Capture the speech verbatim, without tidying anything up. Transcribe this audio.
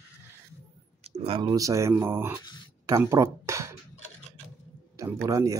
Lalu saya mau kamprot campuran ya.